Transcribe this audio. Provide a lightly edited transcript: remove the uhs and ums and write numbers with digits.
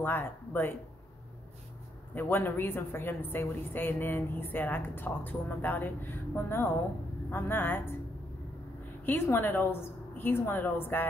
Lot, but it wasn't a reason for him to say what he said. And then he said I could talk to him about it. Well, no, I'm not. He's one of those guys.